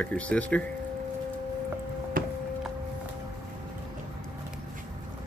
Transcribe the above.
Your sister.